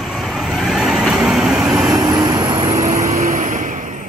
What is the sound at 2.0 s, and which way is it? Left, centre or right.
Vehicle, right.